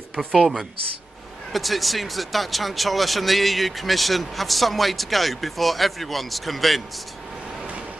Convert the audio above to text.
Performance. But it seems that Dacian Cioloș and the EU Commission have some way to go before everyone's convinced.